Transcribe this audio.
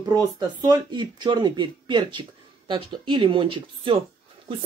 Просто соль и черный перчик. Так что и лимончик. Все.